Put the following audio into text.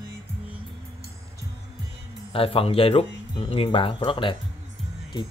Đây, phần dây rút nguyên bản rất là đẹp.